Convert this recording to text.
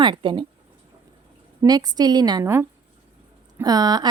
ಮಾಡ್ತೇನೆ. ನೆಕ್ಸ್ಟ್ ಇಲ್ಲಿ ನಾನು.